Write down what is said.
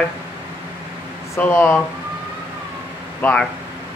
So long. Bye.